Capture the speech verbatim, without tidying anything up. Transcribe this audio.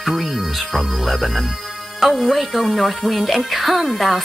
Dreams from Lebanon. Awake, O north wind, and come, thou.